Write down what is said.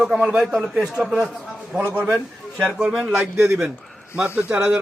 কামাল ভাই, তাহলে পেজটা আপনারা ফলো করবেন, শেয়ার করবেন, লাইক দিয়ে দিবেন। মাত্র 4000।